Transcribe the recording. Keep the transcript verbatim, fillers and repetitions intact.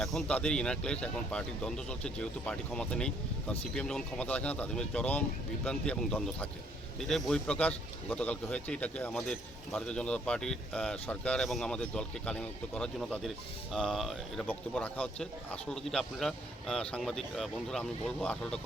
এখন তাদের ইনার ক্লেশ, এখন পার্টির দ্বন্দ্ব চলছে, যেহেতু পার্টি ক্ষমতা নেই, কারণ সিপিএম যখন ক্ষমতা থাকে না তাদের মধ্যে চরম বিভ্রান্তি এবং দ্বন্দ্ব থাকে। এটাই বহিঃপ্রকাশ গতকালকে হয়েছে। এটাকে আমাদের ভারতীয় জনতা পার্টির সরকার এবং আমাদের দলকে কালিমালিপ্ত করার জন্য তাদের এটা বক্তব্য রাখা হচ্ছে। আসলটা যেটা আপনারা সাংবাদিক বন্ধুরা আমি বলবো, আসলটা।